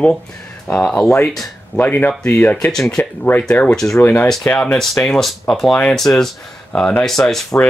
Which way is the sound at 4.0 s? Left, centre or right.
Left.